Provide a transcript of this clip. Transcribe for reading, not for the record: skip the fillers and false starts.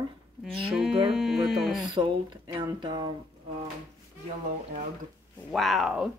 Sugar, little salt, and yellow egg. Wow.